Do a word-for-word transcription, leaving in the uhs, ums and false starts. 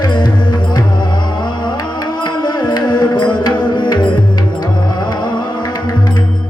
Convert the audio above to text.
झाले बरवे झाले.